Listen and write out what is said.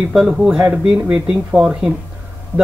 People who had been waiting for him. The